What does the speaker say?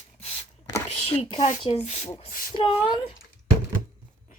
Psikacie z dwóch stron.